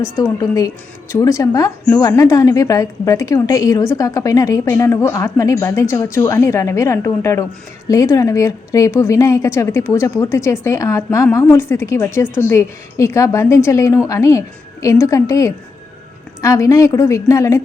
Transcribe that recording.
అరుస్తూ ఉంటుంది. చూడు చంబా, నువ్వు అన్నదానివి బ్రతికి ఉంటే ఈ రోజు కాకపోయినా రేపైనా నువ్వు ఆత్మని బంధించవచ్చు అని రణవీర్ అంటూ ఉంటాడు. లేదు రణవీర్, రేపు వినాయక చవితి పూజ పూర్తి చేస్తే ఆ ఆత్మ మామూలు స్థితికి వచ్చేస్తుంది, ఇక బంధించలేను అని. ఎందుకంటే ఆ వినాయకుడు విఘ్నాలని